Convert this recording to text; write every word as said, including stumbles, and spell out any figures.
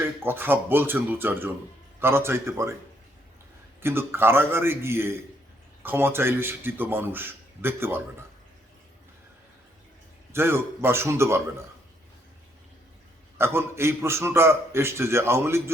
কথা বলছেন দু চারজন, তারা চাইতে পারে, কিন্তু কারাগারে গিয়ে ক্ষমা চাইলে সেটি তো মানুষ দেখতে পারবে না, যাই হোক, বা শুনতে পারবে না। এখন এই প্রশ্নটা এসছে যে আওয়ামী লীগ।